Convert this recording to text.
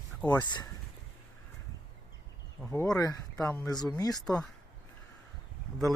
Ось. Гори, там внизу місто.